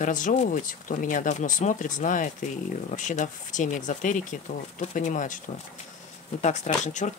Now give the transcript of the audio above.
Разжевывать. Кто меня давно смотрит, знает и вообще, да, в теме экзотерики, то тот понимает, что не так страшен черт,